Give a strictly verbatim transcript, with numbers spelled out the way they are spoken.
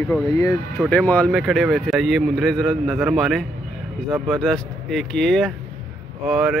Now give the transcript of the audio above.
हो गया। ये छोटे माल में खड़े हुए थे। ये मुंदरे ज़रा नज़र मारें, ज़बरदस्त एक ये है और।